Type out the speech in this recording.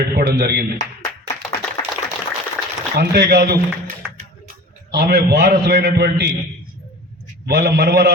పెట్టుకోవడం జరిగింది. అంతేకాదు, ఆమె వారసులైనటువంటి వాళ్ళ మనవరాలు.